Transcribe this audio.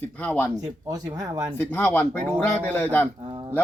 15 วัน 10โอ้15 วัน 15 วันไปดูรากได้เลยอาจารย์ อ๋อ